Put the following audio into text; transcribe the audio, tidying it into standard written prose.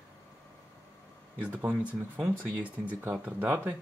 Из дополнительных функций есть индикатор даты.